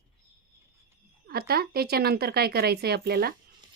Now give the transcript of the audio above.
आता त्याच्यानंतर काय करायचं आहे आपल्याला?